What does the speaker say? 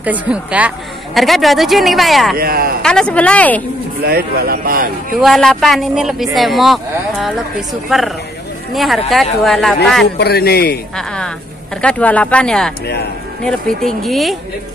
Juga. Harga 27 nih Pak ya? Ya. Kalau sebelah? Sebelah 28. 28 ini lebih semok, lebih super. Ini harga 28. Ini super ini. Harga 28 ya. Ya. Ini lebih tinggi.